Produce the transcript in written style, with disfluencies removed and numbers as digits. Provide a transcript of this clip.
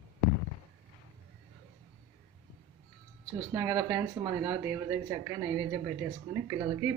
చూస్తున్నాం కదా ఫ్రెండ్స్, మనం ఇలా దేవుడి దగ్గర చక్కగా నైవేద్యం పెట్టేసుకుని పిల్లలకి.